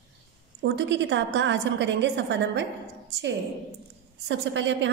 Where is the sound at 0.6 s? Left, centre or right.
Right.